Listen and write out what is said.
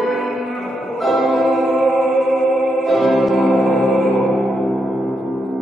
(no speech)